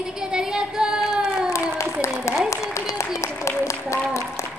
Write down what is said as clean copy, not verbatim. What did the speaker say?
てくれてありがとう。山下で大丈夫ということでした。